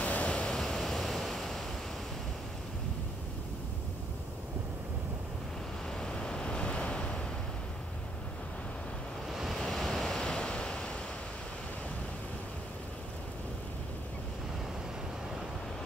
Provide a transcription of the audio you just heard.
(no speech)